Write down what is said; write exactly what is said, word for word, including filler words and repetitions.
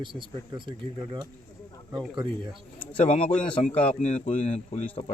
Police inspector Shri Gir Gadhada કરી રહ્યા છે. સાહેબ, આમાં કોઈને શંકા આપની, કોઈ પોલીસ તપાસ?